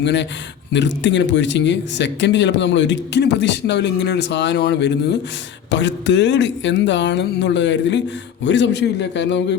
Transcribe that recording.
ഇങ്ങനെ നിർത്തി ഇങ്ങനെ പൊരിച്ചെങ്കിൽ സെക്കൻഡ് ചിലപ്പോൾ നമ്മൾ ഒരിക്കലും പ്രതീക്ഷിച്ചിട്ടുണ്ടാവില്ല ഇങ്ങനെ ഒരു സാധനമാണ് വരുന്നത്. പക്ഷേ തേർഡ് എന്താണെന്നുള്ള കാര്യത്തിൽ ഒരു സംശയമില്ല. കാരണം നമുക്ക്.